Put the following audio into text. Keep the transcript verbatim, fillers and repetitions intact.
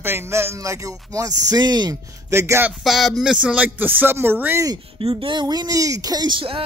Ain't nothing like it once seemed. They got five missing like the submarine. You did. We need K-Shine.